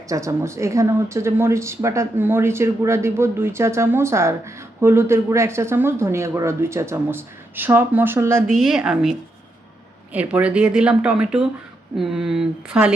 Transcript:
চা চামচ। এখানে হচ্ছে যে মরিচ বাটা, মরিচের গুঁড়া দিব 2 চা চামচ, আর হলুদের গুঁড়া 1 চা চামচ, ধনিয়া গুঁড়া 2 চা চামচ। সব মশলা দিয়ে আমি এরপরে দিয়ে দিলাম টমেটো ফালি।